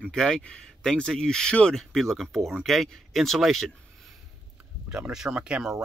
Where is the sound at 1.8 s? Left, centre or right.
Centre.